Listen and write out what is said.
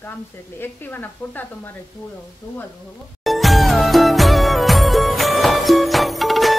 કામ છે, એટલે એક્ટિવાના ફોટા તો મારે જોવા જ.